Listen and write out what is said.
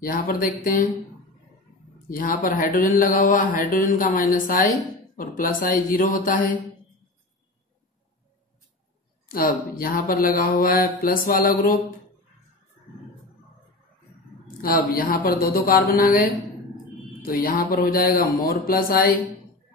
यहाँ पर देखते हैं, यहाँ पर हाइड्रोजन लगा हुआ, हाइड्रोजन का माइनस आई और प्लस आई जीरो होता है। अब यहाँ पर लगा हुआ है प्लस वाला ग्रुप। अब यहाँ पर दो दो कार्बन आ गए, तो यहाँ पर हो जाएगा मोर प्लस आई।